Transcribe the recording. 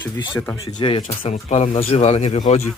Oczywiście tam się dzieje, czasem odpalam na żywo, ale nie wychodzi.